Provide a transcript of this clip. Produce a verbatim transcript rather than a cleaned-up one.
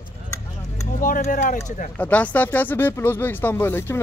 Olib borib berar ichida. Dastavkasi bepul O'zbekiston bo'ylab. ikki.